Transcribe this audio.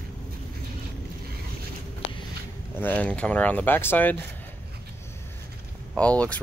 And then coming around the backside, all looks